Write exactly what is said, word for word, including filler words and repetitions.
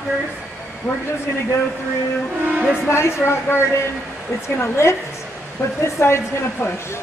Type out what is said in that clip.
We're just gonna go through this nice rock garden. It's gonna lift, but this side's gonna push.